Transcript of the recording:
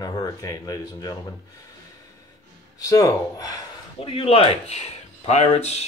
Hurricane, ladies and gentlemen. So, what do you like? Pirates?